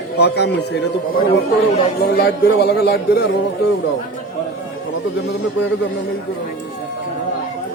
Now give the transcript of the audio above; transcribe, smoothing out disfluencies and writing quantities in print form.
কাম হয়েছে এটা তো। লাইট ধরে ভালো করে লাইট ধরে আর বাবা করে উঠাও। ওরা তো যেমন যেমন কয়ে গেছে এমনি এমনি করে।